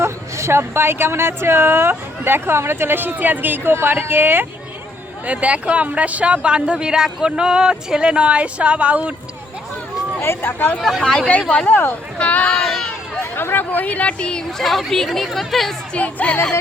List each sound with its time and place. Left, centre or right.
0.0 s speech: right
5.2 s a man's voice: centre
10.2 s speech: left
10.8 s speech: centre
11.3 s speech: centre
12.5 s a sound: centre
13.3 s speech: left; by 15.7 s centre
16.0 s speech: left